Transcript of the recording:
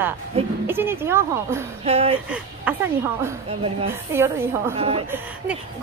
1日4本。はい。朝2本。頑張ります。で、夜2本。はい。で。